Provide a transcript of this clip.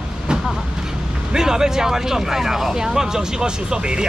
你若欲食，我跟你讲来啦吼，我毋相信我收缩袂了。